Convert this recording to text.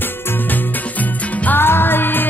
Ay.